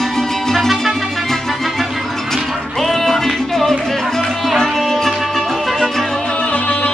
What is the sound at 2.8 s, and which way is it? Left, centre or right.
Music, centre.